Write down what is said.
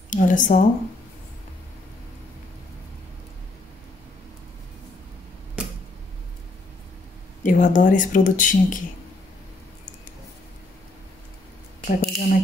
Olha só. Eu adoro esse produtinho aqui. Tá guardando.